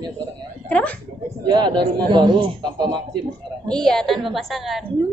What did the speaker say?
Kenapa? Ya, ada rumah baru tanpa Maxim sekarang. Iya, tanpa pasangan.